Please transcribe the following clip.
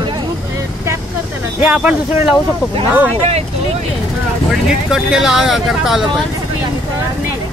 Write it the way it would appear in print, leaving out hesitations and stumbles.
Tap कर त्याला. हे आपण दुसरीकडे लावू शकतो पुन्हा. हो, पण नीट कट केला करता आलं पाहिजे. स्क्रीन पर.